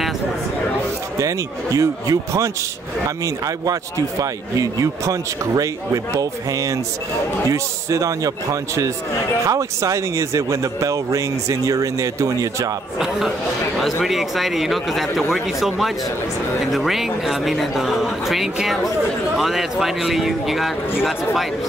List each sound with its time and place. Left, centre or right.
1.2 s speech: right
4.2 s speech: right
7.5 s a man's voice: right
14.0 s a man's voice: centre